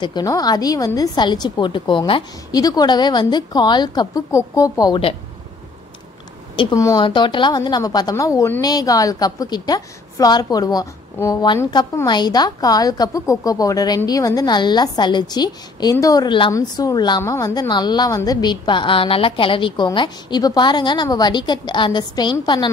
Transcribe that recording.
எடுத்துக்கணும். அதையும் வந்து சலிச்சு போட்டுக்கோங்க. இது கூடவே வந்து 1/4 cup cocoa powder. இப்போ டோட்டலாக வந்து நம்ம பார்த்தோம்னா 1.25 கப்பு கிட்ட ஃப்ளார் போடுவோம். 1 கப்பு மைதா, 1/4 cup cocoa powder ரெண்டையும் வந்து நல்லா சலிச்சு எந்த ஒரு லம்ஸும் இல்லாமல் வந்து நல்லா வந்து பீட் நல்லா கிளறிக்கோங்க. இப்போ பாருங்கள், நம்ம வடிகட் அந்த ஸ்ட்ரெயின் பண்ண.